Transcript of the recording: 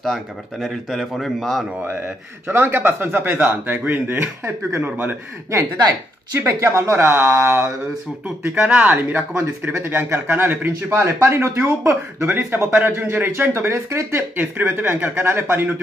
Anche per tenere il telefono in mano e ce l'ho anche abbastanza pesante, quindi è più che normale. Niente, dai, ci becchiamo allora su tutti i canali. Mi raccomando, iscrivetevi anche al canale principale PaninoTube, dove lì stiamo per raggiungere i 100.000 iscritti, e iscrivetevi anche al canale PaninoTube.